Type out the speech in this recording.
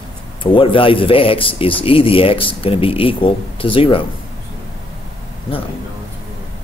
For what values of x is e to the x going to be equal to 0? No.